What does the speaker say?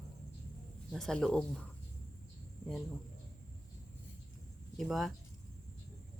Nasa loob. Yan oh. Diba?